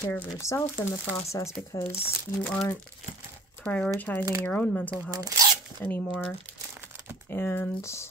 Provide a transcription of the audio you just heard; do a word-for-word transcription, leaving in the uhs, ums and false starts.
Care of yourself in the process because you aren't prioritizing your own mental health anymore. And